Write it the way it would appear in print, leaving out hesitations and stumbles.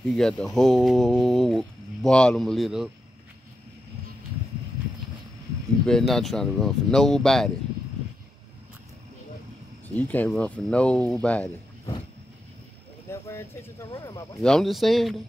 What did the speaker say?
He got the whole bottom lit up. You better not try to run for nobody. So you can't run for nobody. Never intention to run, my boy. I'm just saying though.